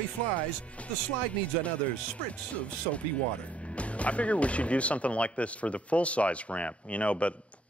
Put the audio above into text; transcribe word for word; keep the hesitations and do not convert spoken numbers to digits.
Flies, the slide needs another spritz of soapy water. I figured we should use something like this for the full-size ramp, you know, but